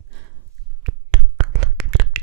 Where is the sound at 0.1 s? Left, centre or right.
Right.